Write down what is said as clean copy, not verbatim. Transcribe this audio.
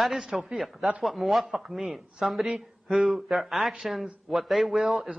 That is tawfiq. That's what muwaffaq means. Somebody who their actions, what they will is